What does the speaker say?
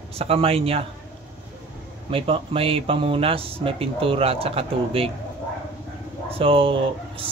Sa kamay niya. May pamunas, may pintura at saka tubig. So,